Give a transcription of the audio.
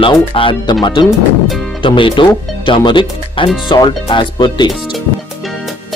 Now add the mutton, tomato, turmeric and salt as per taste.